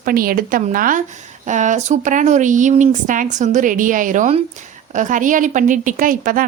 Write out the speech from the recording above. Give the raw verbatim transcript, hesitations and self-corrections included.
பண்ணி எடுத்தோம்னா சூப்பரான ஒரு ஈவினிங் ஸ்நாக்ஸ் வந்து ரெடி ஆயிரும். ஹரியாலி பன்னீர் டிக்கா இப்போ தான்.